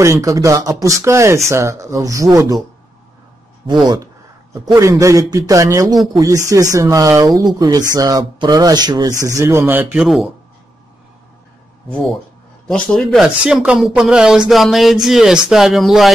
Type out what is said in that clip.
Корень, когда опускается в воду, вот, корень дает питание луку, естественно, у луковицы проращивается зеленое перо. Вот. Так что, ребят, всем, кому понравилась данная идея, ставим лайк.